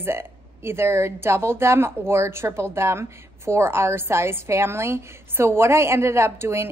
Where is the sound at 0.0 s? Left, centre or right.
Right.